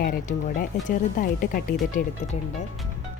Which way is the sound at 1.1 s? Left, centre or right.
Left.